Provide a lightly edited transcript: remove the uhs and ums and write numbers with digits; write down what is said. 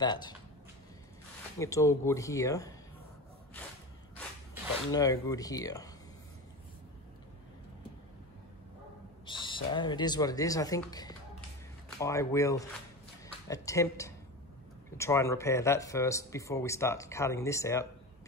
That. I think it's all good here, but no good here. So it is what it is. I think I will attempt to try and repair that first before we start cutting this out.